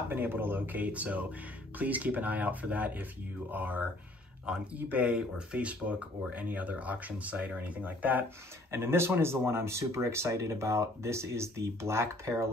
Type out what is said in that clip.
Been able to locate, so please keep an eye out for that if you are on eBay or Facebook or any other auction site or anything like that. And then this one is the one I'm super excited about. This is the black parallel.